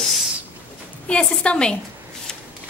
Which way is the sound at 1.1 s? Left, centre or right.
Centre.